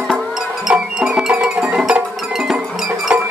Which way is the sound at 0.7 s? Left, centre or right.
Centre.